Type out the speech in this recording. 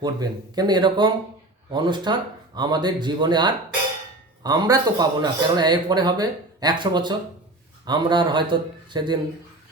করবেন। কেন এরকম অনুষ্ঠান আমাদের জীবনে আর আমরা তো পাবো না, কেননা এরপরে হবে 100 বছর, আমরা আর হয়তো সেদিন।